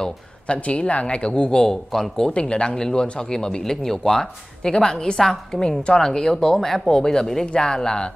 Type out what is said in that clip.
Thậm chí là ngay cả Google còn cố tình là đăng lên luôn sau khi mà bị leak nhiều quá. Thì các bạn nghĩ sao? Cái mình cho rằng cái yếu tố mà Apple bây giờ bị leak ra là